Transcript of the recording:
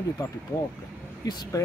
De Itapipoca espera.